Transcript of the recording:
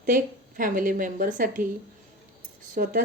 प्रत्येक फॅमिली मेंबरसाठी स्वतः.